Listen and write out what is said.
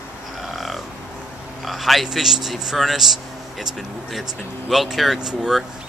High efficiency furnace. It's been well cared for.